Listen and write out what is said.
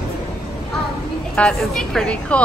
That is pretty cool.